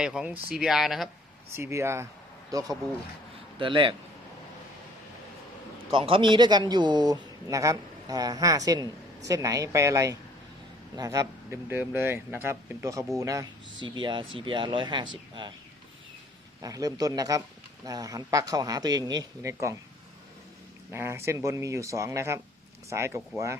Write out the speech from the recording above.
ของ CBR นะครับ CBR ตัวคาบูตัวแรก กล่องเขามีด้วยกันอยู่นะครับห้าเส้นเส้นไหนไปอะไร นะครับ เดิมๆเลยนะครับ เป็นตัวคาบูนะ CBR CBR 150 เริ่มต้นนะครับหันปลั๊กเข้าหาตัวเองอย่างนี้อยู่ในกล่อง นะเส้นบนมีอยู่ 2 นะครับ ซ้ายกับขวา